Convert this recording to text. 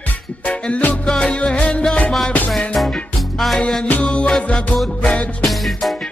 And look how you end up, my friend. I and you was a good brethren.